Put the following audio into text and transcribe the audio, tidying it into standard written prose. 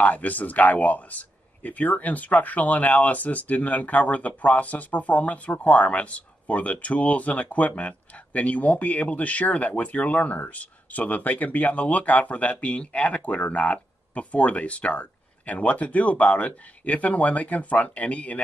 Hi, this is Guy Wallace. If your instructional analysis didn't uncover the process performance requirements for the tools and equipment, then you won't be able to share that with your learners so that they can be on the lookout for that being adequate or not before they start, and what to do about it if and when they confront any